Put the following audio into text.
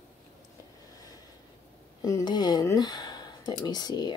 And then, let me see.